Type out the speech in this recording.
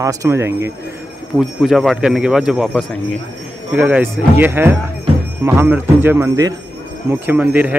Last में जाएंगे पूजा पाठ करने के बाद जब वापस आएंगे। ठीक है गाइस, ये है महामृत्युंजय मंदिर, मुख्य मंदिर है।